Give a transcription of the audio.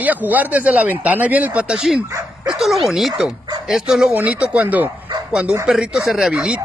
A jugar desde la ventana. Ahí viene el patachín. Esto es lo bonito. Esto es lo bonito cuando un perrito se rehabilita.